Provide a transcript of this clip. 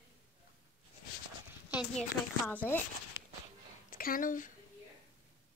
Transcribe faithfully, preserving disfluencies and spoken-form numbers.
And here's my closet. It's kind of